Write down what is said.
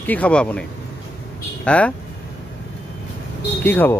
কি খাব আপুনি? হা, কি খাব?